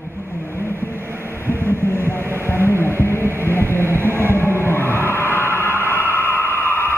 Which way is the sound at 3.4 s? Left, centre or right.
Left.